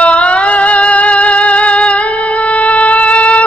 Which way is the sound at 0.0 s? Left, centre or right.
Left.